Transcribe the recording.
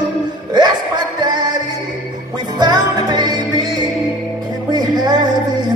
Ask my daddy, we found a baby. Can we have it?